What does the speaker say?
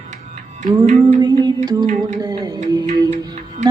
குருவின் துணையே.